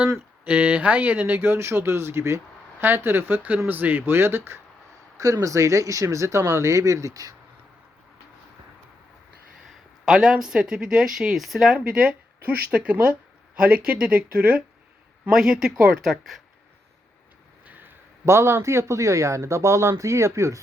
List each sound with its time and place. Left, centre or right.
0.4 s speech: right
5.2 s speech: right
10.1 s speech: centre
15.3 s speech: centre
17.7 s a sound: right
18.3 s speech: right